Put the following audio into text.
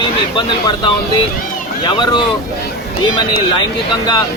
ఈమె ఇబ్బందులు పడతా ఉంది, ఎవరు ఈమెని లైంగికంగా